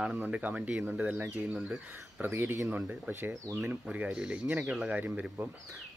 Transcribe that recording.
കാണുന്നുണ്ട്, കമൻറ്റ് ചെയ്യുന്നുണ്ട്, ഇതെല്ലാം ചെയ്യുന്നുണ്ട്, പ്രതികരിക്കുന്നുണ്ട്. പക്ഷേ ഒന്നിനും ഒരു കാര്യമില്ല. ഇങ്ങനെയൊക്കെയുള്ള കാര്യം വരുമ്പം.